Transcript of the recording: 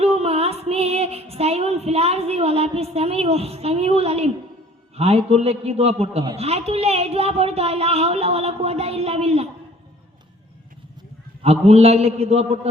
মা আসমিহি শাইউন ফিল আরজি ওয়ালা ফিস সামাই ওয়া সামিউল আলিম। হাই তুললে কি দোয়া পড়তে হয়? হাই তুললে এই দোয়া পড়তে হয়, লা হাওলা ওয়ালা কুওয়াতা ইল্লা বিল্লাহ। আগুন লাগলে কি দোয়া পড়তে?